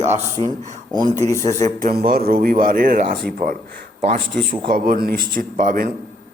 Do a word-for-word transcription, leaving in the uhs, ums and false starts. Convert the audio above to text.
আশ্বিন উনতিরিশে September রবিবারের রাশিফল। পাঁচটি সুখবর নিশ্চিত পাবেন।